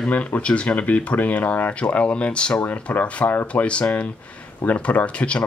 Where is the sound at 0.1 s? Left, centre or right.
Left.